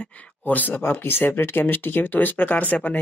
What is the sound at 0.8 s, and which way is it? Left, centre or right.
Speech, left.